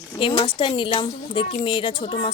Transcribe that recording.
এই মাছটাই নিলাম, দেখি মেয়েরা ছোট মাছ।